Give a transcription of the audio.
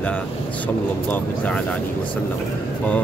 الله صلى الله تعالى عليه وسلم.